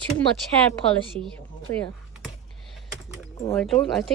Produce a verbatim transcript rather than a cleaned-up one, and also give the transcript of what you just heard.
Too much hair policy. So yeah. Oh, I don't. I think.